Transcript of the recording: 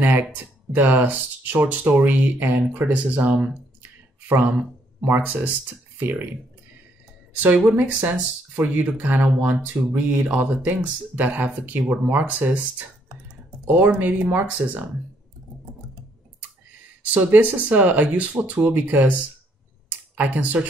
The short story and criticism from Marxist theory. So it would make sense for you to kind of want to read all the things that have the keyword Marxist or maybe Marxism. So this is a useful tool because I can search